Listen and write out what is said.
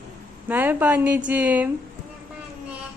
Merhaba anneciğim. Merhaba anne.